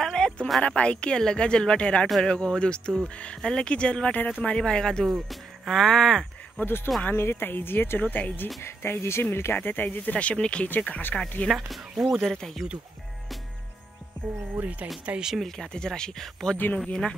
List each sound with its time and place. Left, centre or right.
0.0 s a sound: centre
0.6 s speech: left
5.1 s speech: centre
6.6 s speech: left
8.0 s speech: left
8.5 s speech: left
9.6 s speech: left
10.8 s speech: left
11.4 s speech: centre
12.3 s speech: centre
14.5 s speech: right
15.3 s speech: centre